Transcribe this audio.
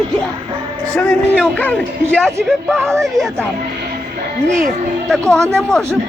Що він мені укаже, я тебе по голові дам. Ні, такого не може.